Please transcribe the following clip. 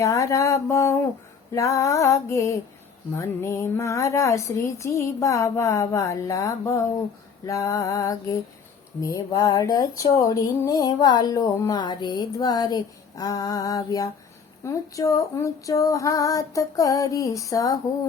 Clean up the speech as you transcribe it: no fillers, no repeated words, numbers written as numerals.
પ્યારા બહુ લાગે, મને મારા શ્રીજી બાબા વાલા બહુ લાગે. મેવાડ છોડીને વાલો મારે દ્વારે આવ્યા, ઊંચો ઊંચો હાથ કરી સહુ.